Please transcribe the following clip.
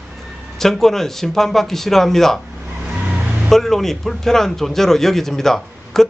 정권은 심판받기 싫어합니다. 언론이 불편한 존재로 여겨집니다. 그